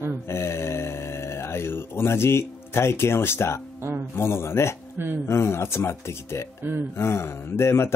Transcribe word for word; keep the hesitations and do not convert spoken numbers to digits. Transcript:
えー、ああいう同じ体験をしたものがね、うん、うん、集まってきて、うん、うん、でまた。